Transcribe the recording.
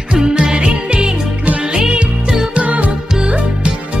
Merinding kulit tubuhku.